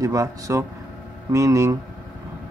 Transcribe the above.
Diba? So, meaning,